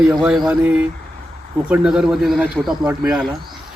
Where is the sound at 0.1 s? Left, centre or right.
Centre.